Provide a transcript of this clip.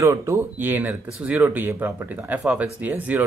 0 to ஏன்னு இருக்குது. So 0 to a property தான். F of x dx 0.